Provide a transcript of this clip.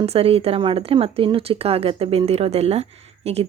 ಒಂದ್ಸರಿ ಈ ಥರ ಮಾಡಿದ್ರೆ ಮತ್ತು ಇನ್ನೂ ಚಿಕ್ಕ ಆಗುತ್ತೆ ಬೆಂದಿರೋದೆಲ್ಲ. ಈಗ.